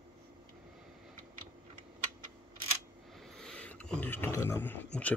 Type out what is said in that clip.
Gdzieś tutaj nam uciekł.